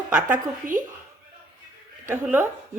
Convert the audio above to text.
পাতাকপি, এটা হলো।